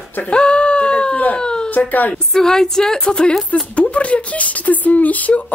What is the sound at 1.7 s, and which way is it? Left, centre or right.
Speech, left.